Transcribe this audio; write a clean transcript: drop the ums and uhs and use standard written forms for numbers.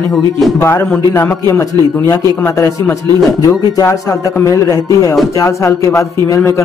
होगी कि बारमुंडी नामक ये मछली दुनिया की एकमात्र ऐसी मछली है जो कि 4 साल तक मेल रहती है और 4 साल के बाद फीमेल में